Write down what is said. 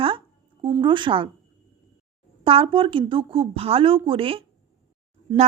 কুমড়ো শাক। তারপর কিন্তু খুব ভালো করে।